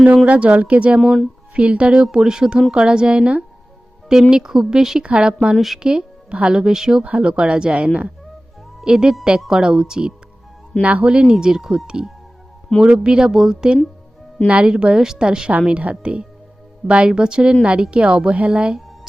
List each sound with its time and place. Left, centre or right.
0.3 s a woman's voice: right
5.5 s speech: centre
5.8 s a woman's voice: centre
8.8 s a woman's voice: centre
10.8 s a woman's voice: right
11.2 s a woman's voice: centre